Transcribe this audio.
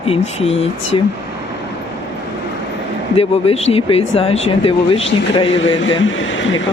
Інфініті. Дивовижні пейзажі, дивовижні краєвиди. Яка